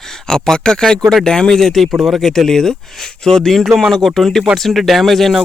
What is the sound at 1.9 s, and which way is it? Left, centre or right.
Speech, centre.